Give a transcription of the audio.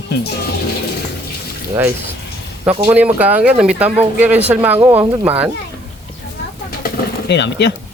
Guys. Naku ko niya magkaangin, namitan pa ko kay salmango, ang man. Ay, namit ya.